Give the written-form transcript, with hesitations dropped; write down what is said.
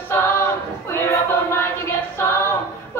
Some. We're up all night to get some.